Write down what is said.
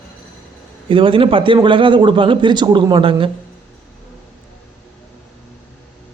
இது பார்த்திங்கன்னா 10.75 ஏக்கரா தான் கொடுப்பாங்க, பிரித்து கொடுக்க மாட்டாங்க.